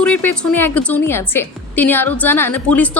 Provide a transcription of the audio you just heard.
চুরির পেছনে একজনই আছে। তিনি আরও জানান, পুলিশ।